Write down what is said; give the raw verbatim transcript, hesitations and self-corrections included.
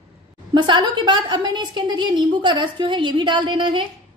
मसालों के बाद अब मैंने इसके अंदर ये नींबू का रस जो है ये भी डाल देना है।